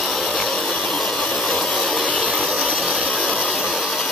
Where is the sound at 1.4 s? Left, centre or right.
Centre.